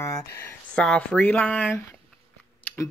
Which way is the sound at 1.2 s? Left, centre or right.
Left.